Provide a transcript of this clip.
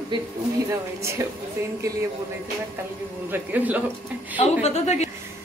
बिट्टू मीना भाई जयपुर से, इनके लिए बोल रही थी मैं, कल भी बोल रखे ब्लॉग में। आपको पता था कि।